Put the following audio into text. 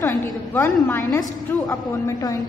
20, तो 1 minus 2 upon में 20।